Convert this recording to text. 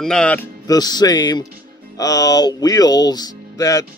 Not the same wheels that